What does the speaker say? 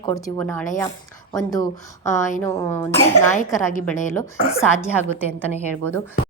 ಕೊಡ್ತೀವೋ ನಾಳೆಯ ಒಂದು ಏನು ನಾಯಕರಾಗಿ ಬೆಳೆಯಲು ಸಾಧ್ಯ ಆಗುತ್ತೆ ಅಂತಲೇ ಹೇಳ್ಬೋದು.